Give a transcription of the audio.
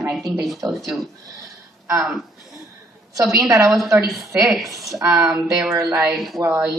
And I think they still do. So being that I was 36, they were like, well,